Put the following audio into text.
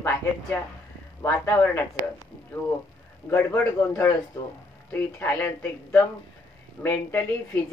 बाहेरच्या वातावरणाचं जो गडबड गोंधळ असतो तो इथे आल्यानंतर एकदम मेंटली.